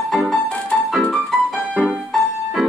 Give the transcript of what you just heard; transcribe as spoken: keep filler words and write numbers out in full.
(no speech)